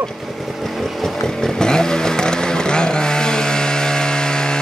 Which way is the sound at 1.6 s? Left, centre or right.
Centre.